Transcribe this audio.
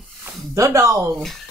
The dong.